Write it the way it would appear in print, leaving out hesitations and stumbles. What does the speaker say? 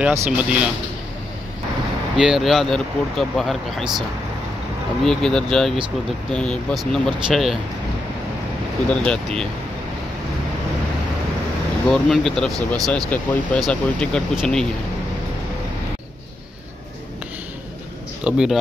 Riyadh से Medina. ये Riyadh airport का बाहर का हिस्सा। अब ये किधर जाएगी इसको देखते हैं। ये बस नंबर 6 है, किधर जाती है। गवर्नमेंट की तरफ से बस है, इसका कोई पैसा कोई टिकट कुछ नहीं है। तो अभी।